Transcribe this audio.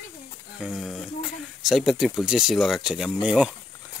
सयपत्री फुल चाहिँ यसरी लगाएको छ ड्याम्मै हो।